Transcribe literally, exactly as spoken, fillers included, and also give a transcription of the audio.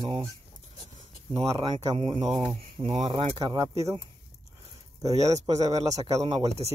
No, no arranca muy, no, no arranca rápido. Pero ya después de haberla sacado una vueltecita.